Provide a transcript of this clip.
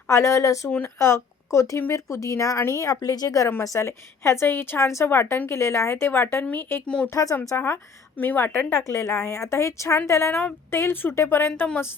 आलं, लसूण, कोथिंबीर, पुदिना आणि आपले जे गरम मसाले ह्याचंही छानसं वाटण केलेलं आहे. ते वाटण मी एक मोठा चमचा हा मी वाटण टाकलेला आहे. आता हे छान त्याला ना तेल सुटेपर्यंत मस्त.